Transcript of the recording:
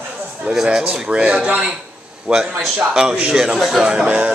Look at that spread. Yeah, Johnny. What? My shot. Oh shit, I'm sorry, man.